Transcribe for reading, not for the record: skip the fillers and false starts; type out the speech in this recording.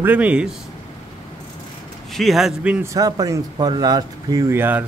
Problem is, she has been suffering for last few years.